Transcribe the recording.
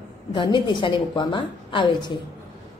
ધનની જ નિશાની મૂકવામાં આવે છે.